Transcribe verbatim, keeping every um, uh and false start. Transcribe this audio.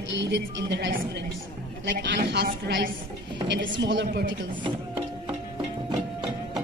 Aided in the rice grains, like unhusked rice and the smaller particles.